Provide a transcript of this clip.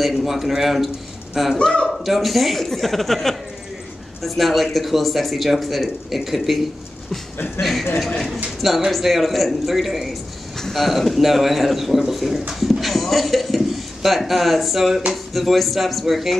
And walking around. Don't thanks. That's not like the cool, sexy joke that it could be. It's my first day out of bed in 3 days. No, I had a horrible fever. But so if the voice stops working,